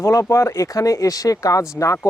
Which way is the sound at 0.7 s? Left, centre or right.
Left.